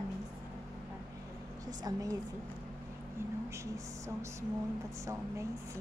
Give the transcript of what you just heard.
Amazing. She's amazing. You know, she's so small but so amazing.